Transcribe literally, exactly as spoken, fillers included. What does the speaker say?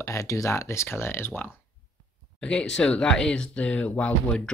uh, do that this colour as well. Okay, so that is the Wyldwood.